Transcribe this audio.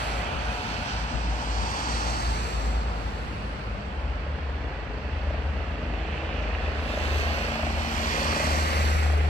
(no speech)